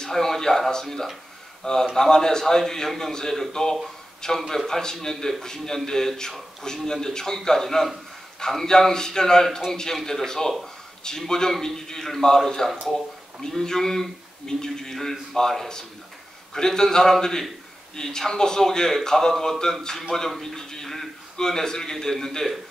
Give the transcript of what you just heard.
사용하지 않았습니다. 남한의 사회주의 혁명 세력도 1980년대, 90년대 초기까지는 당장 실현할 통치 형태로서 진보적 민주주의를 말하지 않고 민중민주주의를 말했습니다. 그랬던 사람들이 이 창고 속에 가다두었던 진보적 민주주의를 꺼내 쓰게 됐는데,